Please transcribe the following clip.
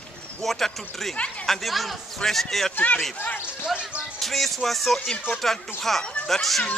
Water to drink, and even fresh air to breathe. Trees were so important to her that she